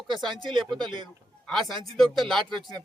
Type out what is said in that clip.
ఒక సంచి లేకపోతే లేదు. ఆ సంచి దొరికితే లాటరీ వచ్చిన.